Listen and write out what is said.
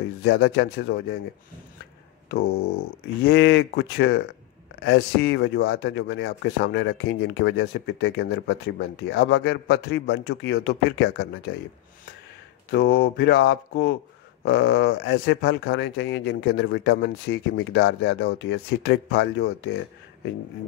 ज़्यादा चांसेस हो जाएंगे। तो ये कुछ ऐसी वजूहात हैं जो मैंने आपके सामने रखी जिनकी वजह से पित्ते के अंदर पथरी बनती है। अब अगर पथरी बन चुकी हो तो फिर क्या करना चाहिए? तो फिर आपको ऐसे फल खाने चाहिए जिनके अंदर विटामिन सी की मिकदार ज़्यादा होती है। सिट्रिक फल जो होते हैं।